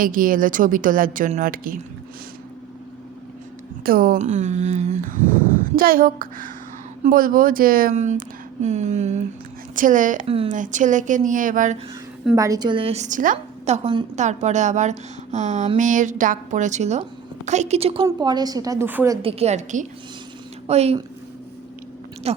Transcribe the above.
এগিয়ে এলো ছবি তোলার জন্য আর কি। তো যাই হোক, বলবো যে ছেলেকে নিয়ে এবার বাড়ি চলে এসেছিলাম তখন। তারপরে আবার মেয়ের ডাক পড়েছিল কিছুক্ষণ পরে, সেটা দুপুরের দিকে আর কি, ওই।